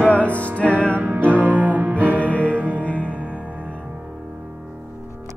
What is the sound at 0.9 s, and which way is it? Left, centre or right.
Music, right.